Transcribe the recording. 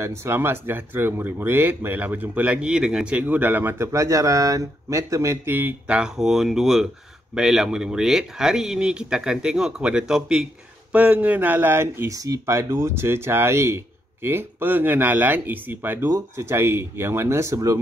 Dan selamat sejahtera murid-murid. Baiklah, berjumpa lagi dengan cikgu dalam mata pelajaran Matematik tahun 2. Baiklah murid-murid, hari ini kita akan tengok kepada topik pengenalan isi padu cecair. Okey, pengenalan isi padu cecair yang mana sebelum